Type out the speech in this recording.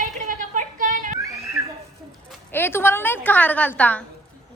इकडे बघा पटकन. ए, तुम्हाला नाहीत का हार घालता?